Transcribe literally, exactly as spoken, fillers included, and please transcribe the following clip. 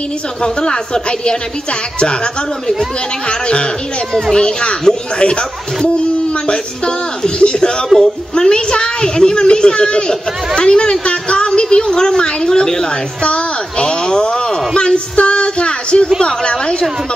ในส่วนของตลาดสดไอเดียนะพี่แจ๊ค จ้ะ แล้วก็รวมไปถึงเพื่อนๆนะคะ เราอยู่นี่เลยมุมนี้ค่ะ มุมไหนครับ มุมมัน เป็น สเตอร์ มุมนี้ครับผม มันไม่ใช่ อันนี้มันไม่ใช่ อันนี้มันเป็นตากล้องพี่ไปยุ่งเขาทำไมนี่เขาเรียก อันนี้อะไร Monster อ๋อ Monster ค่ะ ชื่อเขาบอกแล้วว่าให้ชวนคุณมา